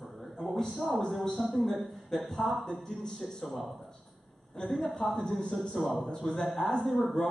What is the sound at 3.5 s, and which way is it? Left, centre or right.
Speech, centre.